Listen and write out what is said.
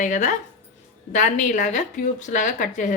కదా, దాన్ని ఇలాగా క్యూబ్స్ లాగా కట్.